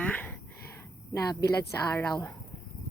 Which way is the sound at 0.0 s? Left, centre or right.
Left.